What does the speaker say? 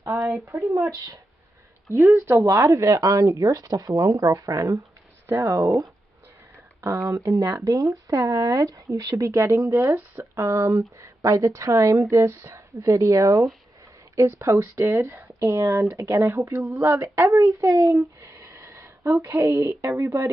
I pretty much used a lot of it on Your Stuff Alone, girlfriend. So, and that being said, you should be getting this by the time this video is posted. And again, I hope you love everything. Okay, everybody.